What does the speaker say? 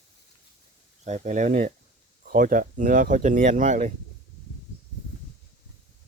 ใส่ไปแล้วเนี่ย เนื้อเขาจะเนียนมากเลย